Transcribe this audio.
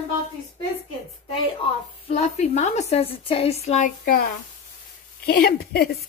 About these biscuits, they are fluffy. Mama says it tastes like canned biscuits.